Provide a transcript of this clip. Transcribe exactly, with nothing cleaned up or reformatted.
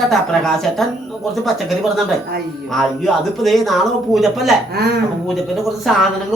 കേട്ടാ, പ്രകാശേട്ടൻ കുറച്ച് പച്ചക്കറി പറഞ്ഞിട്ടുണ്ടായി. അയ്യോ. അയ്യോ, അതിപ്പോ ദേ നാളെ പൂജപ്പല്ലേ? ആ. അപ്പൊ പൂജപ്പന്റെ കുറച്ച് സാധനങ്ങൾ.